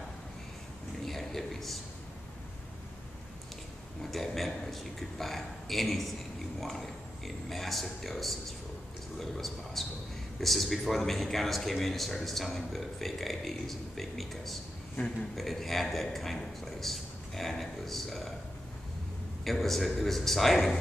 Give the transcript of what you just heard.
And then you had hippies. And what that meant was you could buy anything you wanted in massive doses for as little as possible. This is before the Mexicanos came in and started selling the fake IDs and the fake micas. But it had that kind of place, and it was exciting.